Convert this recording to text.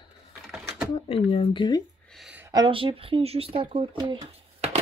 Il y a un gris. Alors j'ai pris juste à côté.